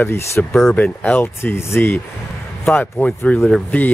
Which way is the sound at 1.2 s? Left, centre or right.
Left.